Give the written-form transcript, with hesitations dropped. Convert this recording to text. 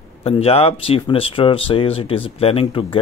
Punjab Chief Minister says it is planning to get